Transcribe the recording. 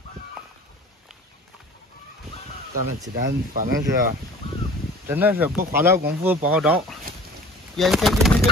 咱们鸡蛋反正是真的是不花点功夫不好找。